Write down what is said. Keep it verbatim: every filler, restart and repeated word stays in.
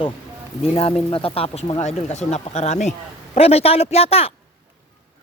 Hindi namin matatapos mga idol kasi napakarami. Pre, may talop yata.